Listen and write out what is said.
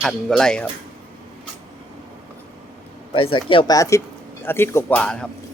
1,000 กว่าไร่ครับ ไปสระแก้วไปอาทิตย์กว่าๆนะครับ